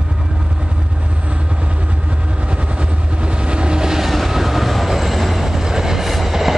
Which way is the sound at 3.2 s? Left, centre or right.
Right.